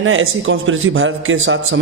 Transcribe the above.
ऐसी कॉन्स्पिरेसी भारत के साथ समय।